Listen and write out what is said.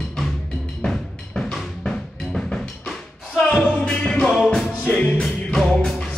扫地红，咸的红。